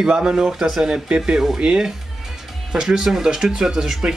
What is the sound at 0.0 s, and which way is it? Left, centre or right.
Speech, centre.